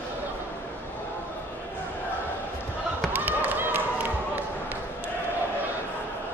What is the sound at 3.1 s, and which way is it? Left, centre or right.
Basketball bounce, right.